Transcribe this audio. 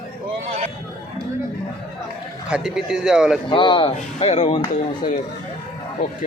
खाती पितीच द्यावं लागते. हा, काय रवंत व्यवसाय ओके.